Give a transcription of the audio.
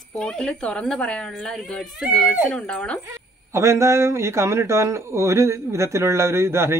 സ്പോട്ടിൽ തുറന്ന് പറയാനുള്ള ഒരു ഗേൾസിനും ഉണ്ടാവണം. അപ്പോൾ എന്തായാലും ഈ കമന്റ് ഇട്ടവൻ ഒരു വിധത്തിലുള്ള ഒരു ഇത്.